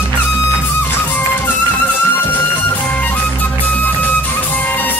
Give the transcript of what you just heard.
(no speech)